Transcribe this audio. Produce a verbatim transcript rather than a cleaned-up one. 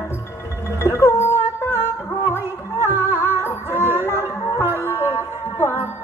กลัวต้องหอยหา ละคอย ความ